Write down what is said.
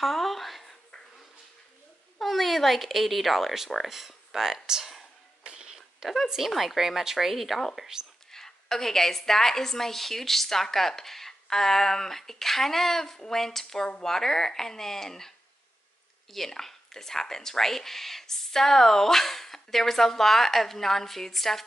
Haul. Only like $80 worth, but doesn't seem like very much for $80. Okay guys, that is my huge stock up. It kind of went for water and then, you know, this happens, right? So there was a lot of non-food stuff.